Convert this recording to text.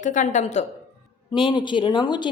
ఏకకంఠంతో. నేను చిరునవ్వు.